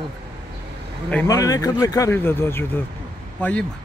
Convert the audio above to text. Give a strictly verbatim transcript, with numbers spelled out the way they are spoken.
A ima li nekad lekari da dođu da... Pa ima.